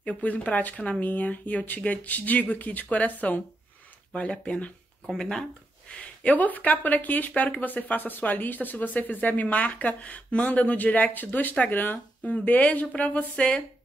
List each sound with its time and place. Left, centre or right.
0.0 s speech: left
4.1 s a woman's voice: centre
5.1 s speech: centre
5.9 s a woman's voice: left